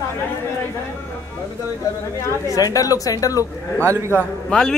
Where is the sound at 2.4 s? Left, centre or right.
Left.